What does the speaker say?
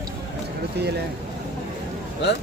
తీయలే.